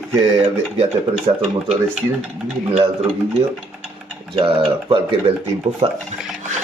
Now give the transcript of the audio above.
Che abbiate apprezzato il motore Stirling nell'altro video, già qualche bel tempo fa.